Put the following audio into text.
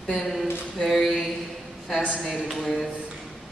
Been very fascinated with.